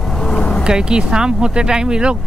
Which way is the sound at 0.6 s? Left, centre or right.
Centre.